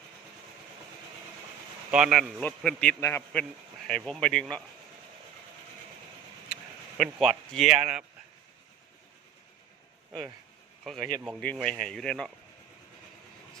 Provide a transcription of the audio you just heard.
ตอนนั้นรถเพิ่นติดนะครับ เพิ่นให้ผมไปดึงเนาะ เพิ่นกอดเกียร์นะครับ เออ เขาก็เฮ็ดหม่องดึงไว้ให้อยู่เด้เนาะ